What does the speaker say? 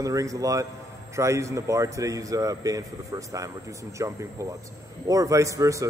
On the rings a lot. Try using the bar today, use a band for the first time, or do some jumping pull-ups, or vice versa.